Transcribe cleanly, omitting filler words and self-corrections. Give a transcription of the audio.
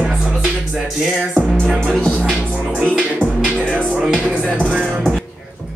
That's all the strippers that dance. Yeah, money shots on the weekend. Yeah, that's all them niggas that blam.